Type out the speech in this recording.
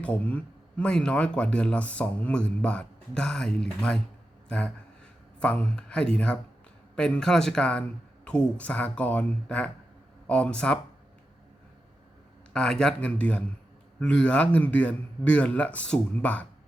ผมไม่น้อยกว่าเดือนละ 20,000 บาทได้หรือไม่นะฮะ ฟังให้ดีนะครับ เป็นข้าราชการถูกสหกรณ์นะฮะ ออมทรัพย์ อายัดเงินเดือน เหลือเงินเดือนเดือนละ0 บาท